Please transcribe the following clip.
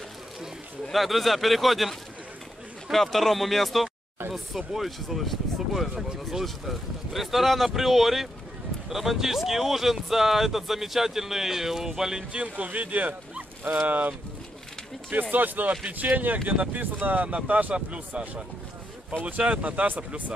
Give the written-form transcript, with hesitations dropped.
Так, друзья, переходим ко второму месту. Ну, з собою чи залишити? З собою, напевно, залишити. Ресторан «Априори». Романтический ужин за этот замечательный валентинку в виде песочного печенья, где написано «Наташа плюс Саша». Получает Наташа плюс Саша.